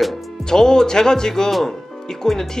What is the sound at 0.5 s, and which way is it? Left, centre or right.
Speech, centre.